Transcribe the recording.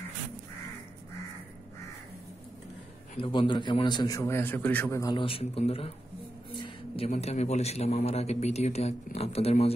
Hello বন্ধুরা, কেমন আছেন সবাই? আশা করি সবাই ভালো আছেন। বন্ধুরা, যেমনটি আমি বলেছিলাম আমার আগের ভিডিওতে আপনাদের মাঝে।